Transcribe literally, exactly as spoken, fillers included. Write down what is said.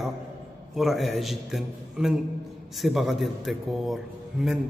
ورائعة جدا، من صباغه ديال الديكور، من.